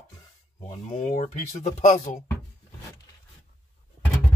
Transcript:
One more piece of the puzzle.